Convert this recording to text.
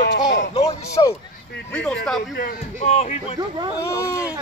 Tall. Lower your shoulder. We gonna stop you. Oh, he went. Good run.